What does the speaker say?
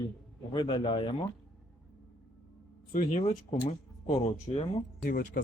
Видаляємо. Цю гілочку ми вкорочуємо. Гілочка.